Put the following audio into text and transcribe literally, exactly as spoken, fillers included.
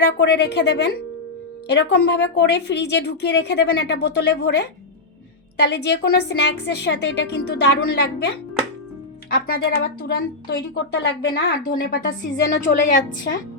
করে রেখে দেবেন, এরকমভাবে করে ফ্রিজে ঢুকিয়ে রেখে দেবেন একটা বোতলে ভরে, তাহলে যে কোনো স্ন্যাক্সের সাথে এটা কিন্তু দারুণ লাগবে। আপনাদের আবার তুরন্ত তৈরি করতে লাগবে না। আর ধনে পাতার সিজনও চলে যাচ্ছে।